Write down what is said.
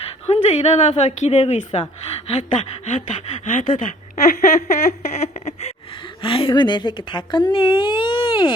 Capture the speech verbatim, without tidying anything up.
혼자 일어나서 기대고 있어. 아따, 아따, 아따다. 아이고, 내 새끼 다 컸네.